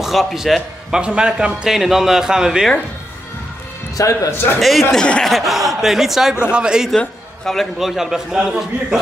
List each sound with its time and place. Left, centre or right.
0.0 s a man's voice: centre
3.9 s speech: left
4.6 s a man's voice: centre
4.9 s speech: centre
5.2 s a man's voice: centre
7.0 s a sound: centre
7.8 s a man's voice: centre